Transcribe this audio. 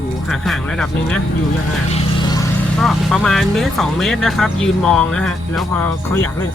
ห่างๆระดับหนึ่งนะ อยู่ห่างๆก็ประมาณเมตร2เมตรนะครับ ยืนมองนะฮะ แล้วพอเขาอยากเล่น